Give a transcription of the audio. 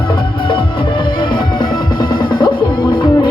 ও কেমন করে।